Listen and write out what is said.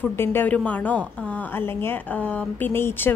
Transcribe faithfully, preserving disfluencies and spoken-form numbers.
ഫുഡിന്റെ ഒരു മണോ അല്ലെങ്കിൽ പിന്നെ ഈച്ച.